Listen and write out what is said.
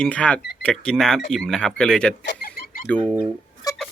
กินข้าวกับกินน้ำอิ่มนะครับ ก็เลยจะ ดู